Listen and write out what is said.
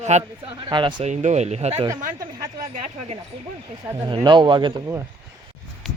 7, 6:30 દોવાયેલી 7 વાગે. માન તમે 7 વાગે, 8 વાગે ના પૂગો ને પછી સાધન. 9 વાગે તો પૂરા.